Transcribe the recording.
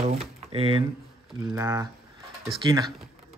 En la esquina.